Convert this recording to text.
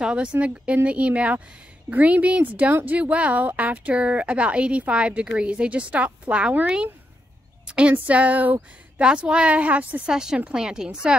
Saw this in the email. Green beans don't do well after about 85 degrees. They just stop flowering. And so that's why I have succession planting. So